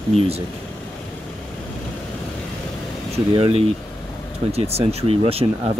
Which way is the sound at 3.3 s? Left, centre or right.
Right.